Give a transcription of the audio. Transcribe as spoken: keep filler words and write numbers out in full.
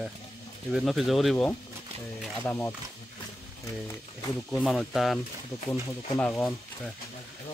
Iben no pijo guribong ei adamot ei hudukkun manuj tan, hudukkun hudukkun agon. Te.